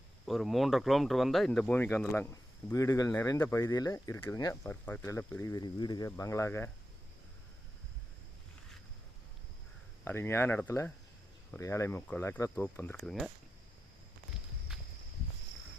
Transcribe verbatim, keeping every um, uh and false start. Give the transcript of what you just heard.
ஒரு மூன்றரை கிலோமீட்டர் வந்தால் இந்த பூமிக்கு வந்துடலாங்க. வீடுகள் நிறைந்த பகுதியில் இருக்குதுங்க. பக்கத்துல பெரிய பெரிய வீடுக, பங்களாக, அருமையான இடத்துல ஒரு ஏழை முக்கால் ஏக்கரா தோப்பு வந்துருக்குதுங்க.